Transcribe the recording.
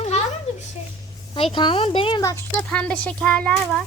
Kalmadı bir şey. Ay kalmadı değil mi? Bak şurada pembe şekerler var.